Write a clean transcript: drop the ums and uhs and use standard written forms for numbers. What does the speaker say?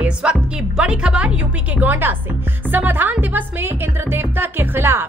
इस वक्त की बड़ी खबर यूपी के गोंडा से। समाधान दिवस में इंद्र देवता के खिलाफ।